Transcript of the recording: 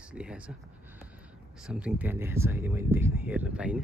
लेखाएको छ, समथिङ त्यहाँ लेखाएको छ, अहिले मैले देख्न हेर्न पाइनँ।